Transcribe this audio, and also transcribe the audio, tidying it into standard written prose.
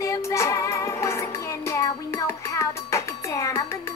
Once again now we know how to break it down. I'm the new.